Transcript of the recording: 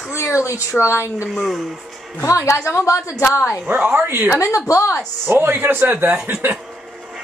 Clearly trying to move. Come on, guys, I'm about to die. Where are you? I'm in the bus. Oh, you could have said that.